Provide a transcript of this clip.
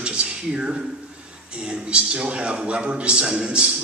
Is here, and we still have Weber descendants.